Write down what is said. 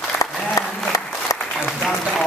And I've gone to